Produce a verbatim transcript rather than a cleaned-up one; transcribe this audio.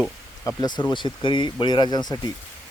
आपल्या सर्व शेतकरी बळीराजांसाठी.